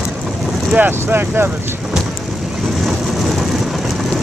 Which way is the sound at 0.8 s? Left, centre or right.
Right.